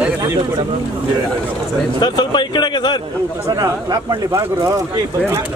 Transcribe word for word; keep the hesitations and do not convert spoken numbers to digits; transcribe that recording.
Sir ಸ್ವಲ್ಪ ಈ ಕಡೆಗೆ ಸರ್. ಕ್ಲಾಪ್ ಮಾಡಲಿ ಬಾ ಗುರು.